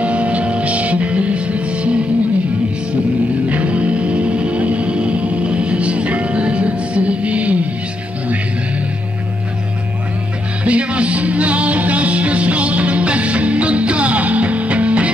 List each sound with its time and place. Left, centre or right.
0.0 s music: right
3.4 s music: right
10.6 s music: right